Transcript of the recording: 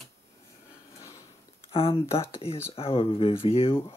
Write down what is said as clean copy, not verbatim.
And that is our review